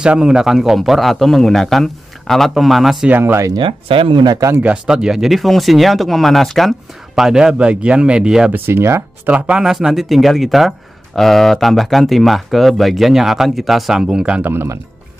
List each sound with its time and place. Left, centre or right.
0.0 s speech: centre
3.1 s speech: right
4.8 s speech: centre
7.2 s speech: centre
8.6 s speech: right
9.3 s speech: centre
14.4 s speech: right